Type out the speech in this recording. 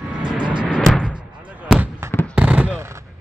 Hallo.